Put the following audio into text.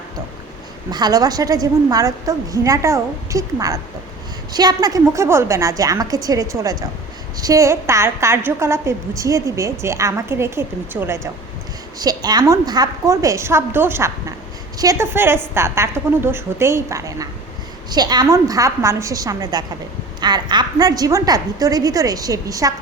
ভালোবাসাটা যেমন মারাত্মক, ঘৃণাটাও ঠিক মারাত্মক। সে আপনাকে মুখে বলবে না যে আমাকে ছেড়ে চলে যাও, সে তার কার্যকলাপে বুঝিয়ে দিবে যে আমাকে রেখে তুমি চলে যাও। সে এমন ভাব করবে সব দোষ আপনার, সে তো ফেরেশতা, তার তো কোনো দোষ হতেই পারে না। সে এমন ভাব মানুষের সামনে দেখাবে, আর আপনার জীবনটা ভিতরে ভিতরে সে বিষাক্ত।